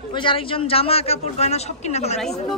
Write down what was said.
ওই যে আরেকজন জামা কাপড় গয়না সব কিনা ফেলাইছে।